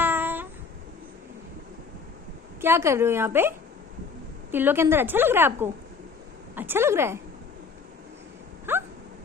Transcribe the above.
क्या कर रहे हो यहाँ पे? पिल्लो के अंदर अच्छा लग रहा है आपको? अच्छा लग रहा है? हाँ।